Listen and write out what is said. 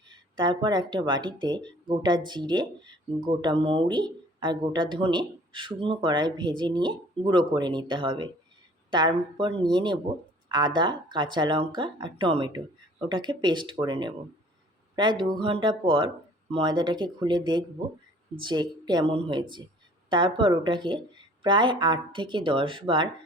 তারপর একটা বাটিতে গোটা জিরে, গোটা মৌরি আর গোটা ধনে শুকনো কড়ায় ভেজে নিয়ে গুঁড়ো করে নিতে হবে। তারপর নিয়ে নেব আদা, কাঁচা লঙ্কা আর টমেটো, ওটাকে পেস্ট করে নেব। প্রায় 2 ঘন্টা পর ময়দাটাকে খুলে দেখব যে কেমন হয়েছে। তারপর ওটাকে প্রায় 8 থেকে 10 বার।